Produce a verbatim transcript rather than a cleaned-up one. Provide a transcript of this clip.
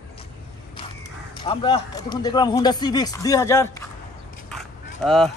আমরা এতক্ষণ দেখলাম হোন্ডা সিভিক্স দুই হাজার।